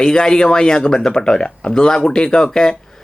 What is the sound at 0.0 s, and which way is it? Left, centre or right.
Speech, centre.